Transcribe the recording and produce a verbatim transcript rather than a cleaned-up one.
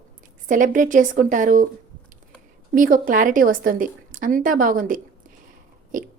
Celebrate చేసుకుంటారు. మీకు clarity వస్తుంది. అంతా బాగుంది.